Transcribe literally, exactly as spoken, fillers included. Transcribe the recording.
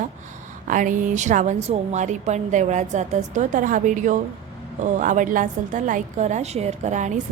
आणि श्रावण सोमवारी पण देवळात जात असतो. तर हा व्हिडिओ आवडला असेल तर लाईक करा, शेअर करा आणि.